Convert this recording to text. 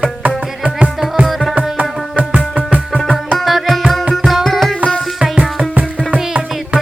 বুকের ভেতর রইও। অন্তরে অন্তর মিশাইয়া।